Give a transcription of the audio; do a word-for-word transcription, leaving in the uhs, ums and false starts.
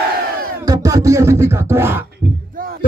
Ka party N P P ka kwa.